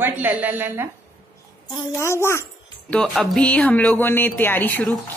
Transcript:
ला ला ला ला। तो अभी हम लोगों ने तैयारी शुरू।